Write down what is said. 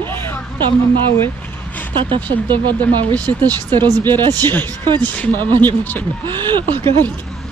Tam mały tata wszedł do wody, mały się też chce rozbierać i wchodzić, mama nie może go ogarnąć.